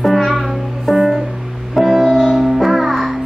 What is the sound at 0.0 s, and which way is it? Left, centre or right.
Music, centre.